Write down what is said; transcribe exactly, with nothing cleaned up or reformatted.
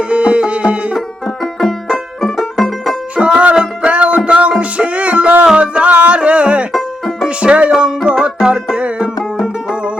সর্পেও দংশিল যারে, বিষে অঙ্গ তার কেমন।